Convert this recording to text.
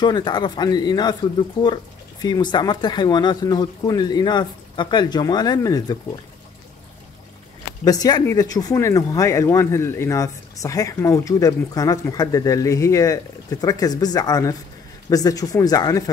شلون نتعرف عن الإناث والذكور في مستعمرة الحيوانات؟ انه تكون الإناث أقل جمالا من الذكور. بس يعني إذا تشوفون انه هاي ألوان الإناث صحيح موجودة بمكانات محددة اللي هي تتركز بالزعانف، بس إذا تشوفون زعانفها.